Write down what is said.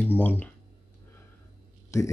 Mon. The